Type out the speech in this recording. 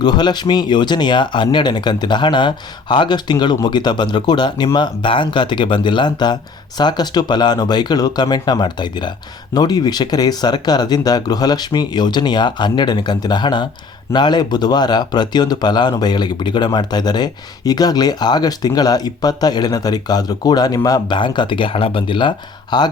ಗೃಹಲಕ್ಷ್ಮಿ ಯೋಜನೆಯ 12ನೇ ಕಂತಿನ ಹಣ ಆಗಸ್ಟ್ ತಿಂಗಳು ಮುಗಿತಾ ಬಂದರೂ ಕೂಡ ನಿಮ್ಮ ಬ್ಯಾಂಕ್ ಖಾತೆಗೆ ಬಂದಿಲ್ಲ ಅಂತ ಸಾಕಷ್ಟು ಫಲಾನುಭವಿಗಳು ಕಮೆಂಟ್ನ ಮಾಡ್ತಾ ಇದ್ದೀರಾ. ನೋಡಿ ವೀಕ್ಷಕರೇ, ಸರ್ಕಾರದಿಂದ ಗೃಹಲಕ್ಷ್ಮಿ ಯೋಜನೆಯ 12ನೇ ಕಂತಿನ ಹಣ ನಾಳೆ ಬುಧವಾರ ಪ್ರತಿಯೊಂದು ಫಲಾನುಭವಿಗಳಿಗೆ ಬಿಡುಗಡೆ ಮಾಡ್ತಾ ಇದ್ದಾರೆ. ಈಗಾಗಲೇ ಆಗಸ್ಟ್ ತಿಂಗಳ 27ನೇ ತಾರೀಕಾದರೂ ಕೂಡ ನಿಮ್ಮ ಬ್ಯಾಂಕ್ ಖಾತೆಗೆ ಹಣ ಬಂದಿಲ್ಲ.